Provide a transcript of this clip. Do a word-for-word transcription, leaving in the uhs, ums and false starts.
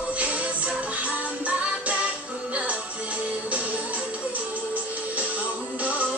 Hands tied behind my back for nothing. Oh no.